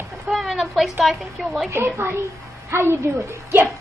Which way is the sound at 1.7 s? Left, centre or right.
Right.